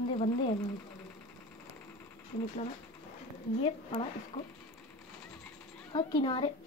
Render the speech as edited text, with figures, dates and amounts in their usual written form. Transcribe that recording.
बंदे बंदे हैं भाई। ये निकला ना, ये पड़ा इसको। हाँ किनारे।